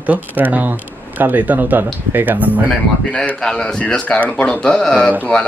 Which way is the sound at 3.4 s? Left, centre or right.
Centre.